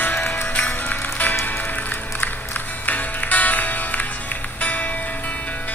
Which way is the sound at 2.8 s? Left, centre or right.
Left.